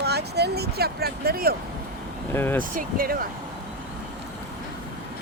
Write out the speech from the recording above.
Ağaçların da hiç yaprakları yok. Evet. Çiçekleri var.